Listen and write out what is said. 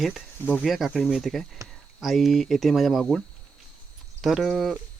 बघूया काकडी मिळते काय. आई येते माझ्या मागून. तर.